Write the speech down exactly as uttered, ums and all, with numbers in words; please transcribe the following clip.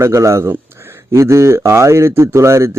படங்களாகும். இது ஆயிரத்தி தொள்ளாயிரத்தி.